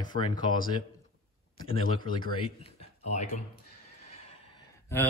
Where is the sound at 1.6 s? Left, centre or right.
Left.